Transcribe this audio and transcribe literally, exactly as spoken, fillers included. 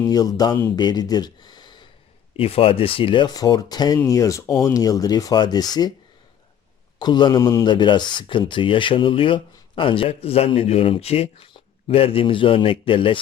Yıldan beridir ifadesiyle for ten years, on yıldır ifadesi kullanımında biraz sıkıntı yaşanılıyor. Ancak zannediyorum ki verdiğimiz örneklerle.